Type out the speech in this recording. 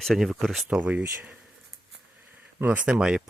Сьогодні використовують. У нас немає.